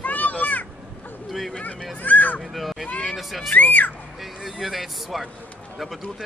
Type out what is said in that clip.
Bijvoorbeeld als twee witte mensen en die ene zegt zo, "Hey, je rijdt zwart." Dat bedoelt hij.